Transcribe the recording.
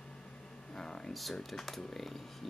inserted to a